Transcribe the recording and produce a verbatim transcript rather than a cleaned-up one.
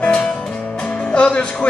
Others quit.